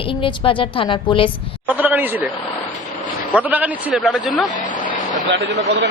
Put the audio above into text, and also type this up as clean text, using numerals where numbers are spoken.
ইংরেজবাজার থানার পুলিশ। কত টাকা নিয়েছিলে? কত টাকা নিচ্ছিলে ব্লাডের জন্য? ব্লাডের জন্য কত টাকা?